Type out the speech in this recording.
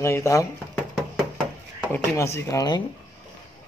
Hitam, bodi masih kaleng.